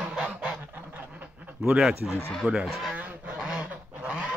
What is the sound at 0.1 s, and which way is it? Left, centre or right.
Goose, centre.